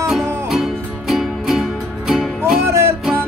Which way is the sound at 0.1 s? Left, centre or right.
Centre.